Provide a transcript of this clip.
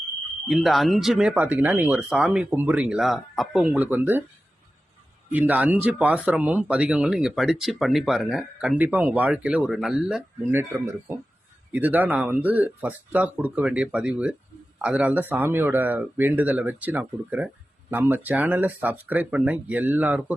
இந்த அஞ்சுமே பார்த்தீங்கன்னா நீங்கள் ஒரு சாமி கும்பிட்றீங்களா, அப்போ உங்களுக்கு வந்து இந்த 5 பாசுரமும் பதிகங்களும் நீங்கள் படித்து பண்ணி பாருங்கள். கண்டிப்பாக உங்கள் வாழ்க்கையில் ஒரு நல்ல முன்னேற்றம் இருக்கும். இதுதான் நான் வந்து ஃபஸ்ட்டாக கொடுக்க வேண்டிய பதிவு. அதனால தான் சாமியோட வேண்டுதலை வச்சு நான் கொடுக்குறேன். நம்ம சேனலை சப்ஸ்கிரைப் பண்ண எல்லாருக்கும்.